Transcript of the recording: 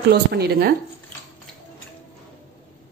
Close பண்ணிடுங்க.